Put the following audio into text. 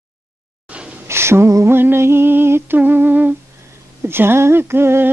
સોમ નહીં તું જાગ.